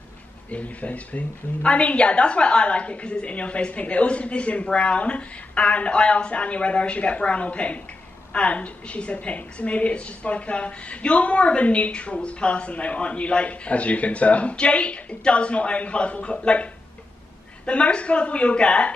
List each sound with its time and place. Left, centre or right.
0.5 s a woman's voice: left
17.6 s a woman's voice: left